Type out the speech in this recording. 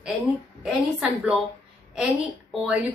Any sunblock, any oil.